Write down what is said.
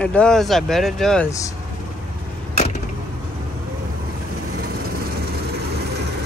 It does. I bet it does.